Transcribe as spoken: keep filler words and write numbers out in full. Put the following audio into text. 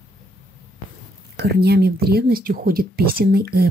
Корнями в древность уходит песенный эпос.